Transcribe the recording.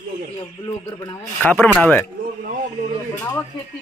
ये ब्लॉगर बनावा। खापर बनावे। बनावा खेती।